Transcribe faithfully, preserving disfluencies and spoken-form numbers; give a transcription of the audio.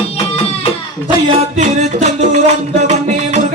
ஐயா திருச்செந்தூர் அந்த வண்ணே.